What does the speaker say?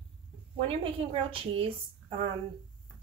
When you're making grilled cheese,